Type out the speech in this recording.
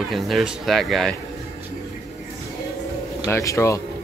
Looking, there's that guy. Max Straw.